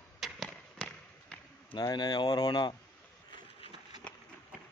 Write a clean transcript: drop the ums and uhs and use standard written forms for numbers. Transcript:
नहीं नहीं, और होना।